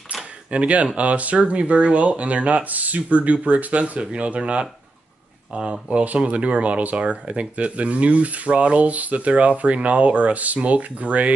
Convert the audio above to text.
And again, served me very well, and they're not super duper expensive. You know, they're not, well, some of the newer models are. I think that the new throttles that they're offering now are a smoked gray.